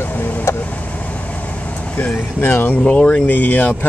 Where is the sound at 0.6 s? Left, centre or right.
Left.